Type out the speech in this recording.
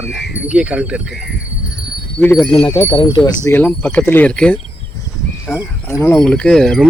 இங்கேயே கரண்ட் இருக்குது. வீடு கட்டணுன்னாக்கா கரண்ட்டு வசதிகள்லாம் பக்கத்துலேயே இருக்குது. அதனால் உங்களுக்கு ரொம்ப.